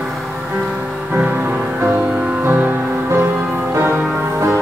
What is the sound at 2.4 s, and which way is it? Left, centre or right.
Music, right.